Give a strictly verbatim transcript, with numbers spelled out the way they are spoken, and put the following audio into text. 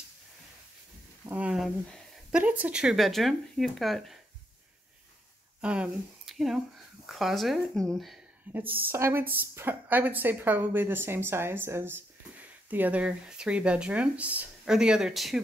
Um, but it's a true bedroom. You've got, um, you know, closet, and it's, I would, I would say probably the same size as the other three bedrooms, or the other two.